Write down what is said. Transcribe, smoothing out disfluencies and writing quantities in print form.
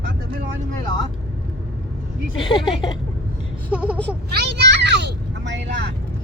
ป้าเติมไม่100นึงเลยเหรอ20ได้ไหม ไม่ได้ ทำไมล่ะ?